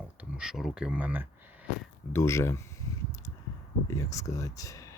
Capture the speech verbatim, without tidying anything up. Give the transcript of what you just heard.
Тому що руки в мене дуже, як сказати,